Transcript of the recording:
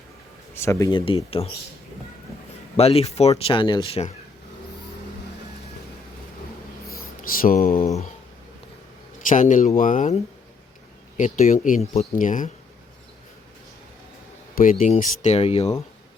Sabi niya dito. Bali, 4 channel siya. So, channel 1, ito yung input niya. Pwedeng stereo.